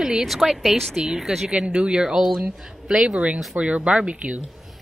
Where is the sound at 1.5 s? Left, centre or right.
Right.